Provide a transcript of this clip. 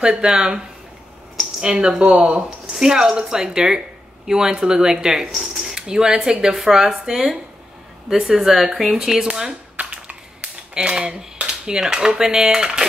Put them in the bowl. See how it looks like dirt? You want it to look like dirt. You want to take the frosting. This is a cream cheese one. And you're going to open it.